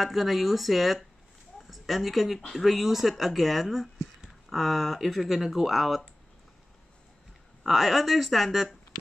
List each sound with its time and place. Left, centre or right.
0.0 s a woman's voice: centre
7.6 s speech: centre